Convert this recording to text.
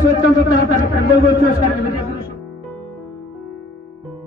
অত্যন্ত তাড়াতাড়ি একবার করে।